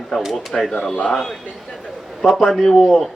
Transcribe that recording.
ಅಂತ ಹೋಗ್ತಾ ಇದ್ದಾರಲ್ಲ, ಪಾಪ ನೀವು.